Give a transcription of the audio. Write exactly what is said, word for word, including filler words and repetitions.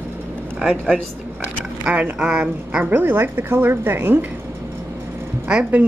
I, I just, I, I, I really like the color of that ink. I've been